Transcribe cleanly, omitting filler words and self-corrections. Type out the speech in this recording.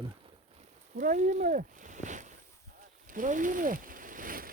Burayı iyi mi? Burayı iyi mi?